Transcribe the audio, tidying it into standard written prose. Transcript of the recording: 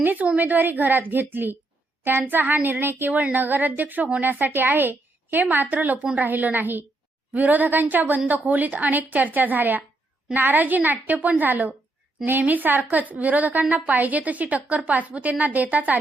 त्यांनीच उमेदवारी घरात घेतली. त्यांचा हा निर्णय केवळ नगराध्यक्ष होण्यासाठी आहे हे मात्र लपून राहिलं नाही. विरोधकांच्या बंद खोलीत अनेक चर्चा झाल्या. नाराजी नाट्य पण झालं. नेहमीसारखंच विरोधकांना पाहिजे तशी टक्कर पाचपुतेंना देताच आली.